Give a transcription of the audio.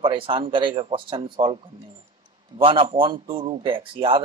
परेशान करेगा question solve करने में। 1/2 रूट एक्स याद।